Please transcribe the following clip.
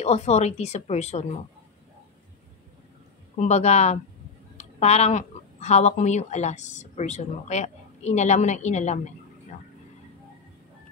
Authority sa person mo. Kumbaga, parang hawak mo yung alas sa person mo. Kaya, inalam mo ng inalam eh. No?